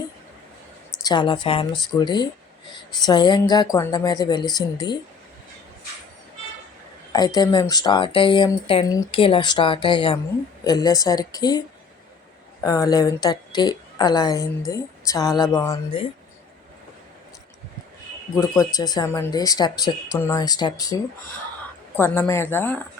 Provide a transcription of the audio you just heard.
చాలా ఫేమస్ గుడి. స్వయంగా కొండ మీద వెలిసింది. అయితే మేము స్టార్ట్ అయ్యాం 10కి ఇలా స్టార్ట్ అయ్యాము. వెళ్ళేసరికి 11:30 అలా అయింది. చాలా బాగుంది. గుడికి వచ్చేసామండి. స్టెప్స్ ఎక్కుతున్నాం. ఈ స్టెప్స్ కొండ మీద.